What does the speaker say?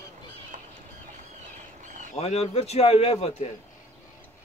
Ayna li vir çi ay wê vate.